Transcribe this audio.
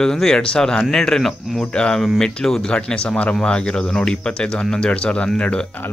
ಇದೊಂದು 2012ರೇನೋ ಮೆಟ್ಲು ಉದ್ಘಾಟನೆ ಸಮಾರಂಭ ಆಗಿರೋದು ನೋಡಿ, 25/11/2012.